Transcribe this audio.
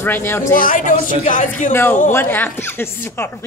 Right now, too? Why don't you guys get along? No, what app are we?